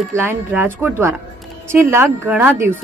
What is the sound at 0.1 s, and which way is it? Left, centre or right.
Speech, centre.